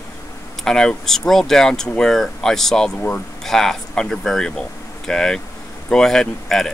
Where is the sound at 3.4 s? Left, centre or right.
Centre.